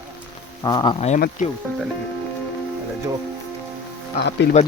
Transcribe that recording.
હા, એમ જ કેવું છું તને. એટલે જો આ પેલી બાજુ.